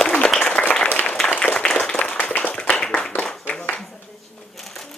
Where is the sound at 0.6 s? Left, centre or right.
Centre.